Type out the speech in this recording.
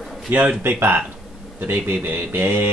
You know, the big bat. The big, big, big, big.